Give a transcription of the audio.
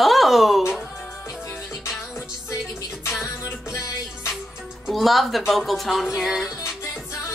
Oh! Love the vocal tone here.